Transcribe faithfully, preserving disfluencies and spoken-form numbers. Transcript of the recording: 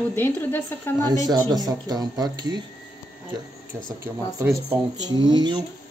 Por dentro dessa Aí você abre essa canaletinha aqui, ó. Tampa aqui, que, que essa aqui é uma três pontinhos.